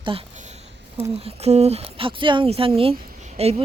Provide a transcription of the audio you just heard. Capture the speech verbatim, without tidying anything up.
어, 그 박수양 이사님.